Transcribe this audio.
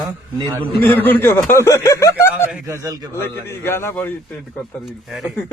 निर्गुण। निर्गुण के बाद। गजल के भाव। लेकिन ई गाना बड़ी ट्रेंड करता रील। अरे।